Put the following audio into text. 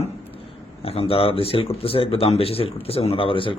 এখন যারা রিসেল করতেছে একটু দাম বেশি সেল করতেছে, ওনারা আবার রিসেল।